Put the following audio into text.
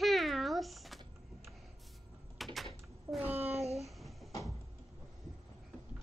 House. Well.